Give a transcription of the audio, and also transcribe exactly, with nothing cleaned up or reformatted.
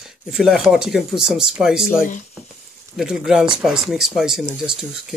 If you like hot, you can put some spice, like little ground spice, mixed spice in it, just to.